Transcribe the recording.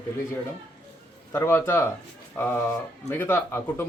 తెలియజేయడం, తర్వాత మిగతా ఆ కుటుంబ.